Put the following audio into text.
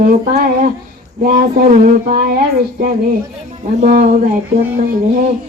రూపాయ వ్యాసరూపాయ విష్ణవే నమో వైద్యం.